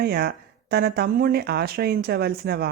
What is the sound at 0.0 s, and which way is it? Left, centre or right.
Speech, right.